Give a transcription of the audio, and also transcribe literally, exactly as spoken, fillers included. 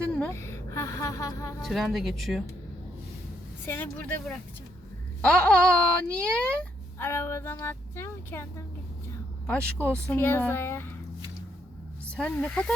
Mi? Ha ha ha ha. Tren de geçiyor. Seni burada bırakacağım. Aa, niye? Arabadan atacağım, kendim gideceğim. Aşk olsun Mert. Piyasaya. Sen ne kadar